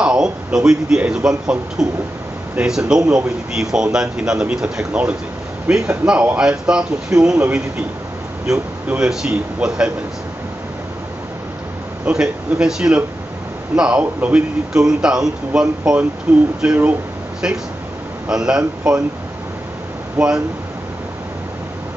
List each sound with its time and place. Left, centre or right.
0.0 s a man's voice: centre
8.8 s a man's voice: centre
12.1 s a man's voice: centre
18.3 s a man's voice: centre
20.2 s a man's voice: centre